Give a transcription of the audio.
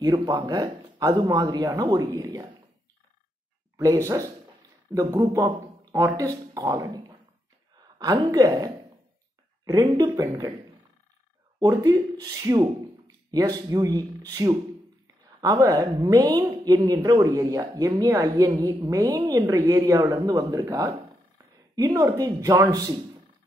இருப்பாங்க. அது மாதிரியான ஒரு ஏரியா, பிளேசஸ், இந்த group of artist colony. அங்கே ரெண்டு பெண்கள், ஒருத்தி see you, SUE, see you, அவ மெயின் என்கின்ற ஒரு area, MAINE, main என்ற ஏரியாவிலிருந்து வந்திருக்கா. இன்னொருத்தி ஜான்சி.